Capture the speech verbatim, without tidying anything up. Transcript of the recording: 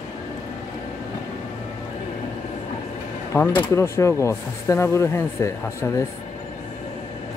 パンダ黒潮号サステナブル編成発車です。